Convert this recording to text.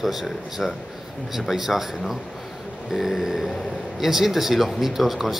Ese paisaje, ¿no? Y en síntesis, los mitos.